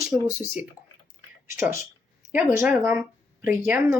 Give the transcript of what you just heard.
Сусідку. Що ж, я бажаю вам приємного.